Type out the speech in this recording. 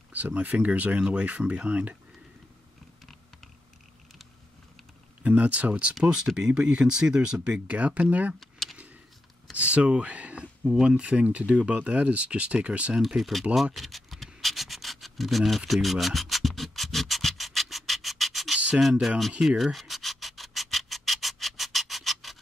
Except my fingers are in the way from behind. And that's how it's supposed to be, but you can see there's a big gap in there. So one thing to do about that is just take our sandpaper block. We're going to have to sand down here.